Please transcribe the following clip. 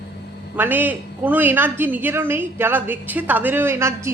মানে কোনো এনার্জি নিজেরও নেই, যারা দেখছে তাদেরও এনার্জি।